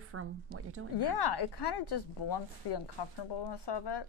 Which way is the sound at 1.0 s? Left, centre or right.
Left.